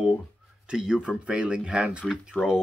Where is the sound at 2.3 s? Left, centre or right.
Left.